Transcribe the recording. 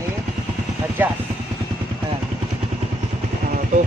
Adjust. Ayan.